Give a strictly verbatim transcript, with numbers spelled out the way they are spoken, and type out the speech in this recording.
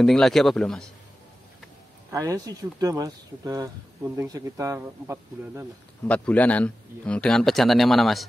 Bunting lagi apa belum, Mas? Kayaknya sih sudah, Mas, sudah bunting sekitar empat bulanan lah. Empat bulanan. Iya. Hmm, dengan pejantan yang mana, Mas?